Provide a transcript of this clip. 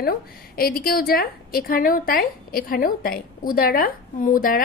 এদিকেও যা, এখানেও তাই, এখানেও তাই। উদারা, মুদারা।